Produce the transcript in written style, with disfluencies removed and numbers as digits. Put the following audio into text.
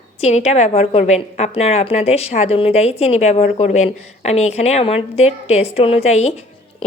চিনিটা ব্যবহার করবেন। আপনারা আপনাদের স্বাদ অনুযায়ী চিনি ব্যবহার করবেন। আমি এখানে আমাদের টেস্ট অনুযায়ী।